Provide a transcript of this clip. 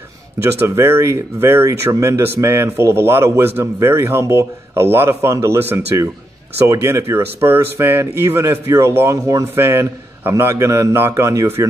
Just a very, very tremendous man, full of a lot of wisdom, very humble, a lot of fun to listen to. So again, if you're a Spurs fan, even if you're a Longhorn fan, I'm not going to knock on you if you're